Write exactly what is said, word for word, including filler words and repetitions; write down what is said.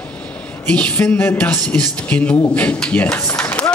Ich finde, das ist genug jetzt.